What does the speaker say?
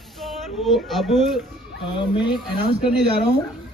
तो अब मैं अनाउंस करने जा रहा हूँ।